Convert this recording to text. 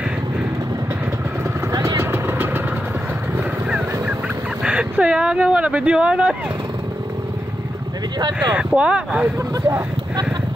Sayang nga wala videohan ay. Videohan to. Wa.